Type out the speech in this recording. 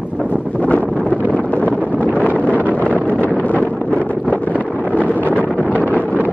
(no speech)